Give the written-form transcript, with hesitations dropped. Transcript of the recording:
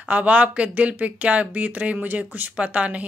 अब आपके दिल पे क्या बीत रही मुझे कुछ पता नहीं।